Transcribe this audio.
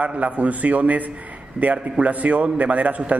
Las funciones de articulación de manera sustancial.